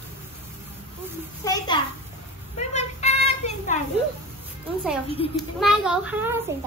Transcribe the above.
Saita. Purple hand sanitizer. Yung sa'yo. Mango hand sanitizer.